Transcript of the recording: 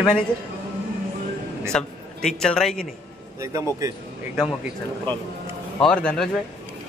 Manager, सब ठीक चल रहा है कि नहीं? एकदम ओके। एकदम ओके चल रहा है। और धनराज भाई?